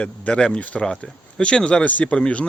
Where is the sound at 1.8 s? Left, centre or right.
Left.